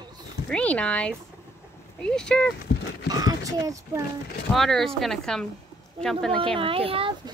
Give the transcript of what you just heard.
Green eyes? Are you sure? Actually, it's brown. Otter's gonna come jump in the camera too.